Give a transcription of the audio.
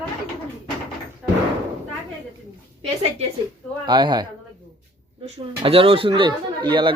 হায় হায়। আচ্ছা রসুন দে, ইয়া।